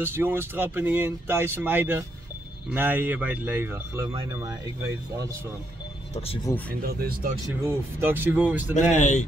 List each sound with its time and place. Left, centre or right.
0.0 s speech: centre
6.8 s speech: right
7.4 s speech: centre
8.7 s speech: left